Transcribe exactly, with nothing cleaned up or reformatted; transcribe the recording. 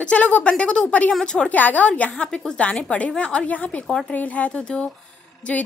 तो चलो वो बंदे को तो ऊपर ही हम लोग छोड़ के आ गए। और यहाँ पे कुछ दाने पड़े हुए हैं और यहाँ पे एक और ट्रेल है, तो जो जो।